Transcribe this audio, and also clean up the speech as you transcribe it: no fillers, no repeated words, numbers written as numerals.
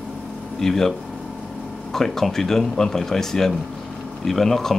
If you are quite confident, 1.5 cm. If you are not